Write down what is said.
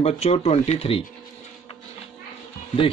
बच्चों 23। देखिए।